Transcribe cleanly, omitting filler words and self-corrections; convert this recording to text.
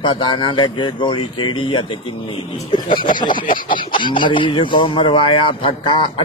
پتہ نہ لگے گولی کیہڑی آ تے کنی دی آ۔ مریض کولوں مروایا پھکا۔